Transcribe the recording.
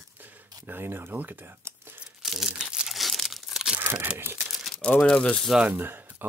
Now you know. Don't look at that. Now you know. All right. Omen of the Sun.